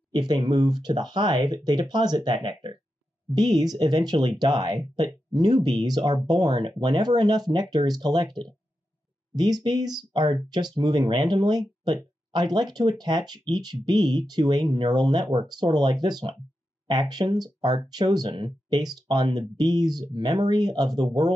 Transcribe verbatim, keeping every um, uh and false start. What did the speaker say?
If they move to the hive, they deposit that nectar. Bees eventually die, but new bees are born whenever enough nectar is collected. These bees are just moving randomly, but I'd like to attach each bee to a neural network, sort of like this one. Actions are chosen based on the bee's memory of the world.